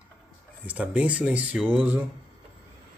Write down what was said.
Está bem silencioso.